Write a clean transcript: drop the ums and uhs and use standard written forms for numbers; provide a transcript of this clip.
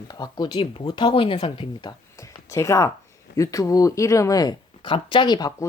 바꾸지 못하고 있는 상태입니다. 제가 유튜브 이름을 갑자기 바꾸.